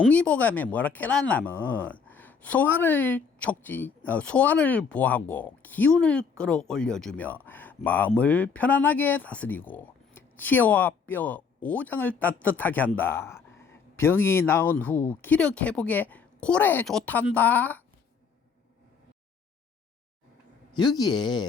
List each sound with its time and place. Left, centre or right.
0.0 s speech: centre
20.7 s speech: centre